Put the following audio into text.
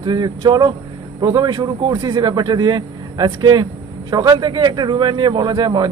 চলো প্রথমে শুরু করছি যে ব্যাপারটা দিয়ে। আজকে সকাল থেকে একটা রুমার নিয়ে বলা যায়।